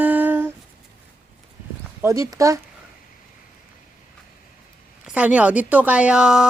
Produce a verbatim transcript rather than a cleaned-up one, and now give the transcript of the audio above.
어디 가? 산이 어디 또 가요?